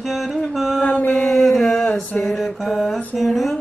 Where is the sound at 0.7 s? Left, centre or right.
Left.